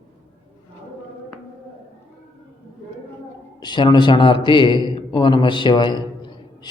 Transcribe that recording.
ಶರಣು ಶರಣಾರ್ಥಿ. ಓಂ ನಮಃ ಶಿವಾಯ.